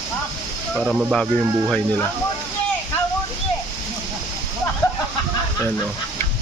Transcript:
Para mabago yung buhay nila. Ayan o.